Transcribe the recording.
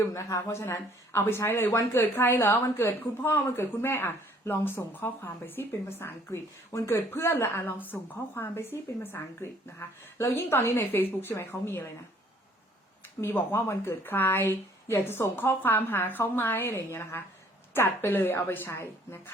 มนะคะ เพราะฉะนั้นเอาไปใช้เลยวันเกิดใครเหรอวันเกิดคุณพ่อวันเกิดคุณแม่อ่ะลองส่งข้อความไปซิเป็นภาษาอังกฤษ วันเกิดเพื่อนเหรออ่ะลองส่งข้อความไปซิเป็นภาษาอังกฤษนะคะแล้วยิ่งตอนนี้ใน Facebook ใช่ไหมเขามีอะไรนะ มีบอกว่าวันเกิดใคร อยากจะส่งข้อความหาเขาไหมอะไรอย่างเงี้ยนะคะ จัดไปเลยเอาไปใช้นะคะ